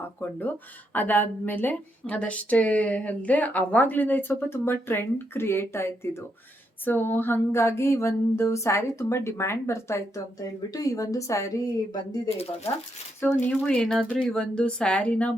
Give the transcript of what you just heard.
ಹಾಕೊಂಡು. ಅದಾದಮೇಲೆ ಅದಷ್ಟೇ ಅಲ್ಲದೆ ಅವಾಗ್ಲಿಂದ ಇದು ಸ್ವಲ್ಪ ತುಂಬ ಟ್ರೆಂಡ್ ಕ್ರಿಯೇಟ್ ಆಯ್ತಿದು. ಸೊ ಹಾಗಾಗಿ ಒಂದು ಸ್ಯಾರಿ ತುಂಬ ಡಿಮ್ಯಾಂಡ್ ಬರ್ತಾ ಇತ್ತು ಅಂತ ಹೇಳ್ಬಿಟ್ಟು ಈ ಒಂದು ಸ್ಯಾರಿ ಬಂದಿದೆ ಇವಾಗ. ಸೊ ನೀವು ಏನಾದರೂ ಈ ಒಂದು ಸ್ಯಾರಿನ.